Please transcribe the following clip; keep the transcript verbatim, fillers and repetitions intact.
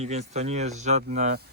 Więc to nie jest żadne.